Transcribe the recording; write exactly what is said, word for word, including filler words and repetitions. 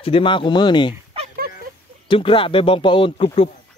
สิได้มาคู่มือนี่ จุงกระไปบองปะโอนกรุบกรุบ